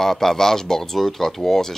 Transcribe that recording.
Pavage, bordure, trottoir, c'est